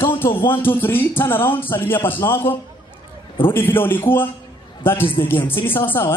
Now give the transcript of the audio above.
Count of 1 2 3, turn around, salimia partner wako. Rudi vile ulikuwa. That is the game. Si ni sawa sawa?